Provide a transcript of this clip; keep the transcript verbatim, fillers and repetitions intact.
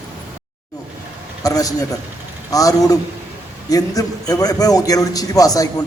പരമേശ്വരൻ ചേട്ടൻ ആരോടും എന്തും എപ്പോൾ നോക്കിയാലും ഒരു ചിരി പാസ്സായിക്കൊണ്ട്.